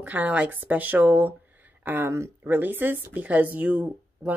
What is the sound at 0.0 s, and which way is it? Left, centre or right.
Speech, right.